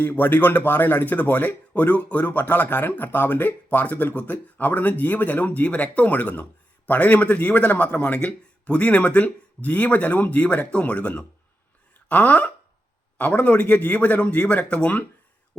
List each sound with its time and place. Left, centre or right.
0.0 s speech: left